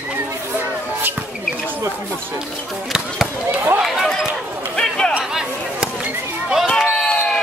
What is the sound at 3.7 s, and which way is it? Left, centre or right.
Chatter, centre.